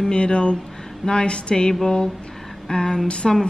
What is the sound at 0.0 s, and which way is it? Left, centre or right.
A woman's voice, left.